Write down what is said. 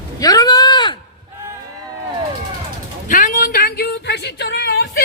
여러분! 당헌 당규 80조를.